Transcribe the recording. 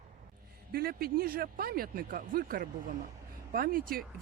Біля підніжжя пам'ятника викарбувано пам'яті.